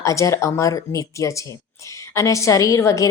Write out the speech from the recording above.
અજર અમર નિત્ય છે અને શરીર વગેરે.